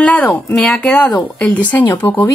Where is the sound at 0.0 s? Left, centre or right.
Left.